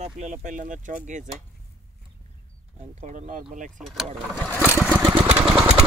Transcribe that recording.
आपल्याला पहिल्यांदा चॉक घ्यायचा आहे आणि थोडं नॉर्मल ॲक्सिलेटर वाढवायचं.